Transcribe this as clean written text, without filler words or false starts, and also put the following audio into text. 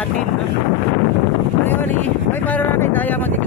Atin, no? Ay, ay, para na kay Diamond.